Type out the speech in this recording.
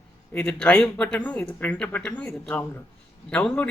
ఇది drive button, ఇది print button, ఇది డౌన్లోడ్. డౌన్లోడ్.